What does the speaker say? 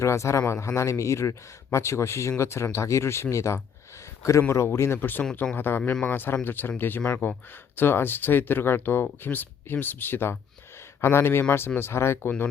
들어간 사람은 하나님이 일을 마치고 쉬신 것처럼 자기 일을 쉽니다. 그러므로 우리는 불순종하다가 멸망한 사람들처럼 되지 말고 저 안식처에 들어갈 도 힘씁시다. 하나님의 말씀은 살아있고.